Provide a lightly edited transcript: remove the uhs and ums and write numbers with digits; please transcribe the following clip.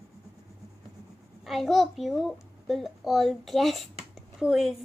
I hope you will all guess who is.